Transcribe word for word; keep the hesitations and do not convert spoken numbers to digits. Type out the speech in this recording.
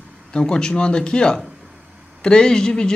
Então, continuando aqui, ó, três dividido